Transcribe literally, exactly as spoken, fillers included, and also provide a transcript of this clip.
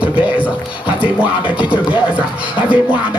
Te baise. Dis-moi, mais qui te baise? Dis-moi, mais.